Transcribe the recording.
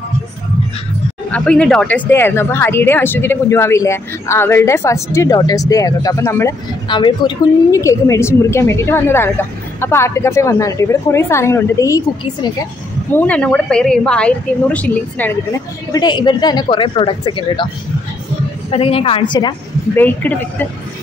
അപ്പോൾ ഇന്ന് daughters day ആയിരുന്നു. അപ്പോൾ ഹരിയുടെയും അശ്വതിയുടെയും കുഞ്ഞുമാവില്ലേ, അവളുടെ first daughters day ആയിരുന്നു കേട്ടോ. അപ്പോൾ നമ്മൾ അവൾക്ക് ഒരു കുഞ്ഞു കേക്ക് മേടിച്ച് മുറിക്കാൻ വേണ്ടിയിട്ട് വന്നതാണ് കേട്ടോ. അപ്പോൾ ആർട്ട് കഫേ വന്നതാണ് കേട്ടോ. ഇവിടെ കുറേ സാധനങ്ങളുണ്ട്. ദേ ഈ കുക്കീസിനൊക്കെ മൂന്നെണ്ണം കൂടെ പെയർ ചെയ്യുമ്പോൾ 1200 ഷില്ലിങ്സിനാണ് കിട്ടുന്നത്. ഇവിടെ ഇവരുടെ തന്നെ കുറേ പ്രൊഡക്ട്സ് ഒക്കെ ഉണ്ട് കേട്ടോ. അപ്പോൾ അതൊക്കെ ഞാൻ കാണിച്ചു തരാം. ബേക്ക്ഡ് വിത്ത്.